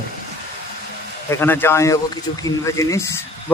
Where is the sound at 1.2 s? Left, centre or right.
Centre.